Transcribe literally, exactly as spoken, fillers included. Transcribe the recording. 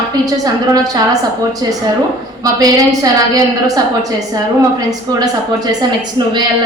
Teachers అందరూ నాకు చాలా సపోర్ట్ చేశారు. మా పేరెంట్స్ అలాగే అందరూ సపోర్ట్ చేశారు. మా ఫ్రెండ్స్ కూడా సపోర్ట్ చేశారు. నెక్స్ట్ నువ్వే.